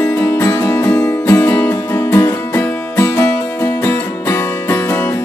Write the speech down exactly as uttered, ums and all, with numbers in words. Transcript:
(no speech)